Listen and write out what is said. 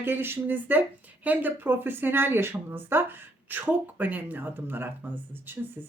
Gelişiminizde hem de profesyonel yaşamınızda çok önemli adımlar atmanız için sizi